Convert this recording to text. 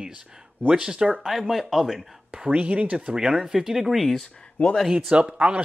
Which to start, I have my oven preheating to 350 degrees. While that heats up, I'm gonna